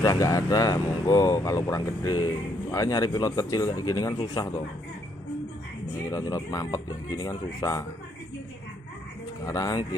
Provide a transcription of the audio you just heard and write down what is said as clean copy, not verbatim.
Udah nggak ada, monggo kalau kurang gede. Soalnya nyari pilot kecil kayak gini kan susah toh. Nyirot-nyirot mampet kayak gini kan susah. Sekarang.